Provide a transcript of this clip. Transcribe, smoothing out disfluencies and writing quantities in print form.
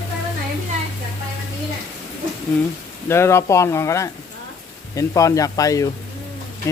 ไปวันไหนพี่นายอยากไปวันนี้แหละ เดี๋ยวรอปอนก่อนก็ได้ เห็นปอนอยากไปอยู่